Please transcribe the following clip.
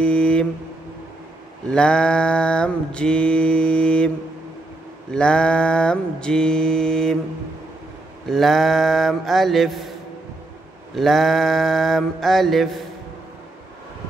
লাম জিম, লাম জিম, লাম আলিফ, লাম আলিফ।